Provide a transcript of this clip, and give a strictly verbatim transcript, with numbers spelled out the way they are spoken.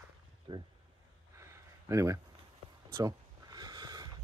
There. Anyway, so.